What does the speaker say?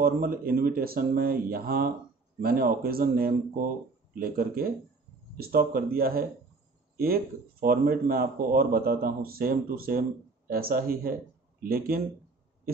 Formal invitation में यहाँ मैंने ओकेज़न नेम को लेकर के स्टॉप कर दिया है। एक फॉर्मेट मैं आपको और बताता हूँ, same to same ऐसा ही है, लेकिन।